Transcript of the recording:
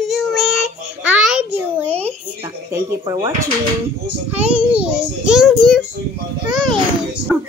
Hi, viewers. Thank you for watching. Hi. Thank you. Hi.